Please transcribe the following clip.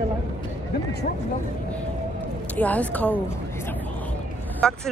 Yeah, it's cold. It's so cold. Back to